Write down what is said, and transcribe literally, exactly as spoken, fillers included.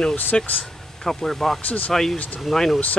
oh six coupler boxes. I used nine oh seven.